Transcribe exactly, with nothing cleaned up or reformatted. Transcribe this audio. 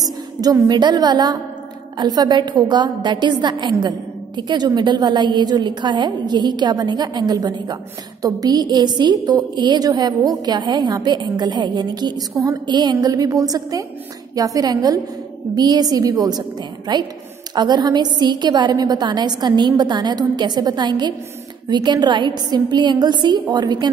जो मिडल वाला अल्फाबेट होगा that is the angle, ठीक है। जो मिडल वाला ये जो लिखा है यही क्या बनेगा, एंगल बनेगा। तो बी ए सी, तो ए जो है वो क्या है यहाँ पे एंगल है, यानी कि इसको हम ए एंगल भी बोल सकते हैं या फिर angle B ए सी भी बोल सकते हैं, राइट। अगर हमें सी के बारे में बताना है, इसका नेम बताना है, तो हम कैसे बताएंगे? We can write simply angle C और we can.